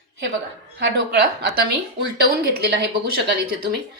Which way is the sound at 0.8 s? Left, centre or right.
Right.